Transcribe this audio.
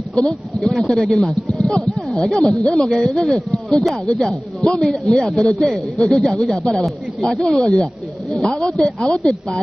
¿Cómo? ¿Qué van a hacer de aquí en más? No, nada, ¿qué vamos a hacer? Tenemos que... Escuchá, escuchá. Vos mirá, pero che, escuchá, escuchá, para. Hacemos algo allá. ¿A vos te parece?